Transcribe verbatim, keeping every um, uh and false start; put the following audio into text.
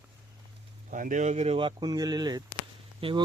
फांदे वगैरे वाकून गेलेले आहेत. हे.